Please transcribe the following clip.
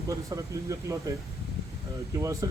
परिसरातले जे प्लॉट आहेत किंवा सगळे.